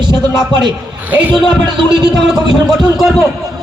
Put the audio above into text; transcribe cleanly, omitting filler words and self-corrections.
না পারে, এই জন্য আমরা দুর্নীতি দমন কমিশন গঠন করব।